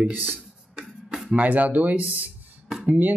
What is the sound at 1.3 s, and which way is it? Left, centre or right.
Speech, right.